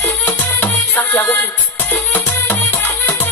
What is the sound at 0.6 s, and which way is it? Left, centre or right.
Music, left.